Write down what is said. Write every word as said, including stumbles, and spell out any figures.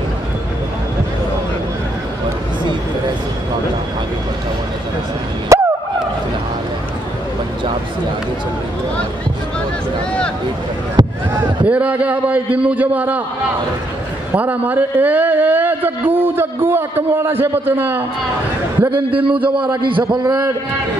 और इसी तरह से मुकाबला आगे बढ़ता हुआ नजर आ रहा है। फिलहाल पंजाब से आगे चल रही है और एक और खिलाड़ी लेट कर फिर आ गया भाई दिन्नू जवारा मारा मारे ए ए जग्गू जग्गू हकमवाड़ा से बचना, लेकिन दिन्नू जवारा की सफल रेड।